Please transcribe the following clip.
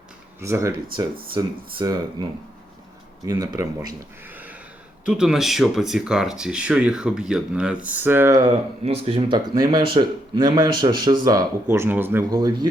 Взагалі, це, ну, він непереможний. Тут у нас що по цій карті? Що їх об'єднує? Це, ну, скажімо так, найменша шиза у кожного з них в голові.